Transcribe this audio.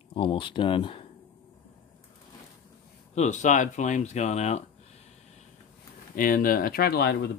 Almost done. So the side flame's gone out. And I tried to light it with a